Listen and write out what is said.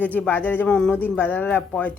বাজারে যেমন অন্যদিন বাজারে।